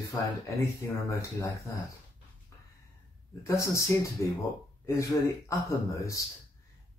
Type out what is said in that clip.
Find anything remotely like that. It doesn't seem to be what is really uppermost.